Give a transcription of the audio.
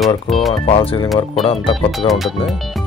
Work, fall ceiling work కూడా అంతా కొత్తగా ఉంటుంది.